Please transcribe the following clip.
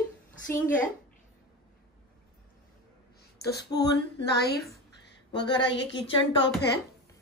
Sink है, तो spoon, knife वगैरह, ये किचन टॉप है।